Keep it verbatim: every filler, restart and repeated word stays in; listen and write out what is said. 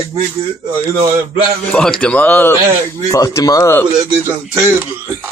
Nigga, uh, you know, that black man. Fucked him up. Bag, nigga. Fucked him up. Put that bitch on the table.